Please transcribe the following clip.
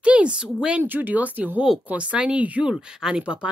Things when Judy Austin hold concerning Yul and im papa.